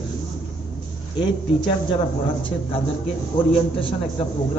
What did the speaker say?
এই টিচার যারা পড়াচ্ছে তাদেরকে ওরিয়েন্টেশন একটা প্রোগ্রাম।